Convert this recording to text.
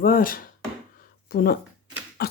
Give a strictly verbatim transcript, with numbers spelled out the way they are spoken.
Var. Bunu.